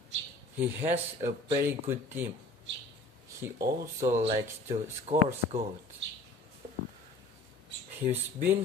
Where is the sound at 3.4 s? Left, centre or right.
Centre.